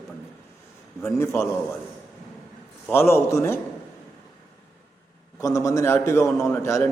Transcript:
చెప్పండి. ఇవన్నీ ఫాలో అవ్వాలి. ఫాలో అవుతూనే కొంతమందిని యాక్టివ్గా ఉన్న వాళ్ళని, టాలెంట్.